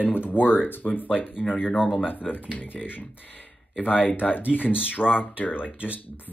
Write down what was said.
With words, with like, you know, your normal method of communication. If I deconstruct or like just